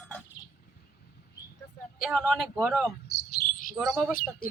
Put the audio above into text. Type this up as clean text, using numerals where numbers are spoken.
এখন অনেক গরম, গরম অবস্থাতে।